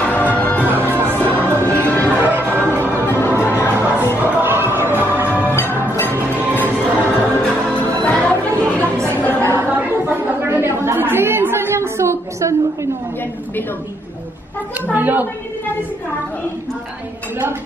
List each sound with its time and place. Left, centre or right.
0.0 s music: centre
0.7 s music: right
1.1 s music: left
1.4 s music: right
3.1 s music: left
3.7 s music: right
4.2 s a sound: right
4.7 s music: right
7.4 s music: centre
8.7 s chatter: right
14.9 s a sound: right